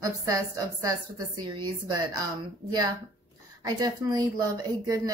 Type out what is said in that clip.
Obsessed, obsessed with the series. But yeah, I definitely love a good